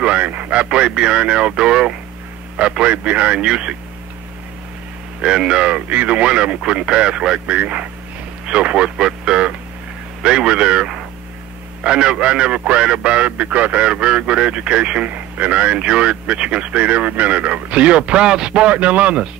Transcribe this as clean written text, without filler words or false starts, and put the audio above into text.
Line. I played behind Al Doyle. I played behind Usick. And either one of them couldn't pass like me, so forth. But they were there. I never cried about it because I had a very good education, and I enjoyed Michigan State every minute of it. So you're a proud Spartan alumnus.